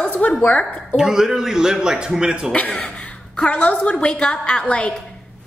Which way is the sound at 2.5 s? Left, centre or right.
Left.